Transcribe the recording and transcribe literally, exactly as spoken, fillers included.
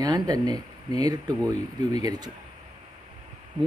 ഞാൻ തന്നെ നേരിട്ട് പോയി രൂപീകരിച്ചു.